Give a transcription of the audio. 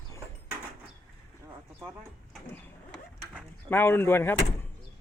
มาเอาด่วนๆครับ